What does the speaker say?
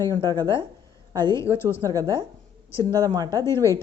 అయి ఉంటారు కదా, అది ఇగో చూస్తున్నారు కదా, చిన్నదన్నమాట. దీని వెయిట్.